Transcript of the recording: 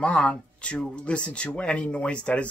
On to listen to any noise that is